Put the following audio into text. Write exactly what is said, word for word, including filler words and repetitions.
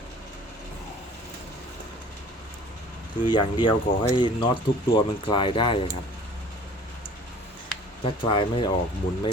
คืออย่างเดียวขอให้น็อตทุกตัวมันคลายได้ครับ ถ้าคลายไม่ออกหมุนไม่